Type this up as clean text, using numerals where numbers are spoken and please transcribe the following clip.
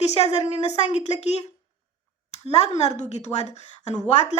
ती शेजारणीनं सांगितलं की लागणार दोघीत वाद आणि वाद.